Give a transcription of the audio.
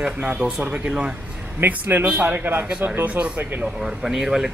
अपना 200 रुपये किलो है। मिक्स ले लो सारे करा के तो 200 रुपये किलो। और पनीर वाले।